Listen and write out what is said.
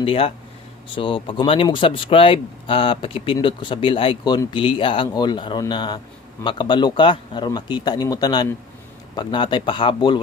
Diha. So pag human nimo subscribe, pakipindot ko sa bell icon, pilia ang all aron na makabalo ka, aron makita nimo tanan pag natay pahabol.